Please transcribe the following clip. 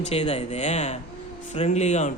చేయదా ఇది? ఫ్రెండ్లీగా ఉంటుంది.